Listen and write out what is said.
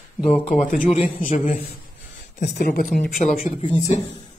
Dookoła te dziury, żeby ten styrobeton nie przelał się do piwnicy.